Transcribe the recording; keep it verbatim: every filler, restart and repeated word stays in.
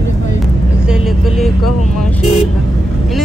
इसे कली कहू माशाअल्लाह।